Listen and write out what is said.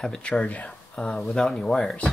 Have it charge without any wires.